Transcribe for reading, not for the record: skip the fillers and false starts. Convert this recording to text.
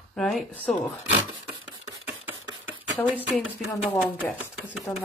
Right, so Chilli Stain's been on the longest because we've done